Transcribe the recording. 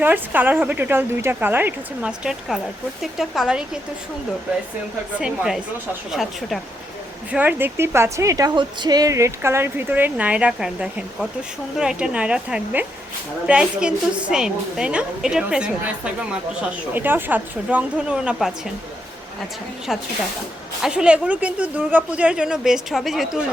Colour হবে total দুইটা colour. এটা হচ্ছে মাস্টার্ড কালার। প্রত্যেকটা কালারই কিন্তু সুন্দর। প্রাইস সেম থাকবে। সেম প্রাইস, 700 টাকা। ভিউয়ার্স, দেখতেই পাচ্ছেন, এটা হচ্ছে রেড কালারের ভিতরে নায়রা কাট। দেখেন কত সুন্দর একটা নায়রা থাকবে। প্রাইস কিন্তু সেম, তাই না? এটার প্রাইস সেম থাকবে মাত্র 700। এটাও 700। রংধনু ওড়না পাচ্ছেন। আচ্ছা, 700 টাকা। আসলে এগুলো কিন্তু দুর্গাপূজার জন্য বেস্ট হবে, যেহেতু।